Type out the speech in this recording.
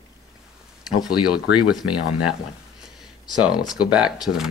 Hopefully you'll agree with me on that one. So let's go back to the